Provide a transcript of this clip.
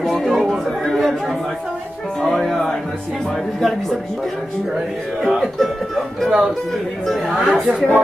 Walk over there and I'm like, oh yeah, and I see my There's gotta be something here, right? Yeah. Well, just.